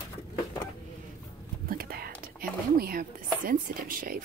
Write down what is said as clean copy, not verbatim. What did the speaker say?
Look at that. And then we have the sensitive shave.